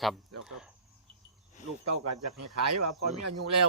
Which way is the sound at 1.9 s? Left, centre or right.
Right.